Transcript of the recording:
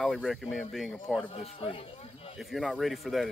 Highly recommend being a part of this group. If you're not ready for that.